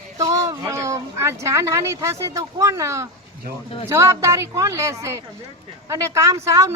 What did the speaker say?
તો આ જાનહાનિ થશે તો કોણ જવાબદારી કોણ લેશે? અને કામ સાવ.